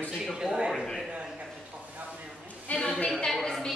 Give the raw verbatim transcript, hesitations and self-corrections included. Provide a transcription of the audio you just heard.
Sink a bore in there. They don't have to top it up now and then. And I think that was